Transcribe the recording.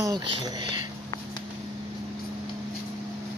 Okay.